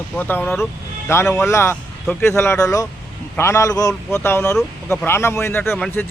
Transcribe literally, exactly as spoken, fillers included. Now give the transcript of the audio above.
పోతా ఉన్నారు. దానివల్ల తొక్కిసలాటలో ప్రాణాలు కోల్పోతూ ఉన్నారు. ఒక ప్రాణం పోయిందంటే మనిషి.